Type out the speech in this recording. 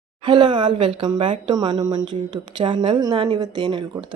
Hello all, welcome back to Manu Manju YouTube channel. ನಾನಿವತ್ತೇನು ಹೇಳ್ಕೊಡ್ತಾ